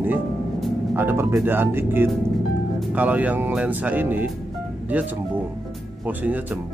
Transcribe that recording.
Ini ada perbedaan dikit. Kalau yang lensa ini dia cembung, posisinya cembung.